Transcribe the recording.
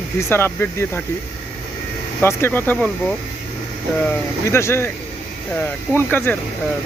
ভিসার আপডেট দিয়ে থাকি। তো আজকে কথা বলবো বিদেশে কোন কাজের।